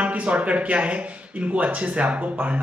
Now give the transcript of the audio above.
की शॉर्टकट क्या है, इनको अच्छे से आपको पढ़ना।